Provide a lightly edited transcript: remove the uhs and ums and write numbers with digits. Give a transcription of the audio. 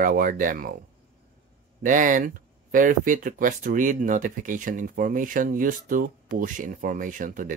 Our demo. Then, FairyFit request to read notification information used to push information to the